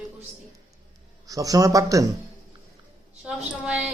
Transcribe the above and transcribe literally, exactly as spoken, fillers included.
করছি। সবসময় পারতেন? সব সময়।